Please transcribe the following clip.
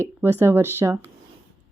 ಹೊಸ ವರ್ಷ.